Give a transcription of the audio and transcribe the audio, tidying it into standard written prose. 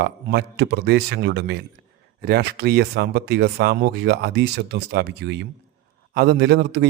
മറ്റു പ്രദേശങ്ങളുടെ മേൽ രാഷ്ട്രീയ, സാമ്പത്തിക, സാമൂഹിക അധീശത്വം സ്ഥാപിക്കുകയും അത് നിലനിർത്തുകയും.